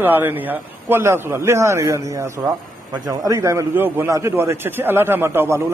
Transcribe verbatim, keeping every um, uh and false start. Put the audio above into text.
ထားတဲ့နေရာကွက်လက်ဆိုတာလစ်ဟနေတဲ့နေရာဆိုတာမကြောက်။အဲ့ဒီတိုင်းပဲလူတို့ဂုဏဖြစ်သွားတဲ့ချက်ချင်းအလ္လာဟ်ထံမှာတောက်ပါလို့။